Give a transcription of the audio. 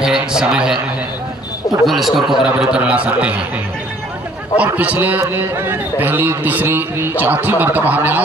है, समय है तो गोल स्कोर को बराबरी पर ला सकते हैं। और पिछले पहली, तीसरी, चौथी मरतबा हमने।